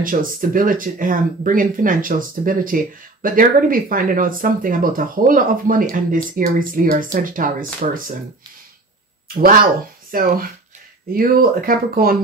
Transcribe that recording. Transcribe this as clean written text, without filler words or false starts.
Stability, bringing financial stability, but they're going to be finding out something about a whole lot of money and this Aries, Leo, or Sagittarius person. Wow. So you, Capricorn.